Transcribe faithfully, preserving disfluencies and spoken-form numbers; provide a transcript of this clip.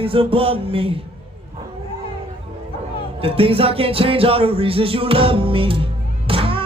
Above me. The things I can't change are the reasons you love me.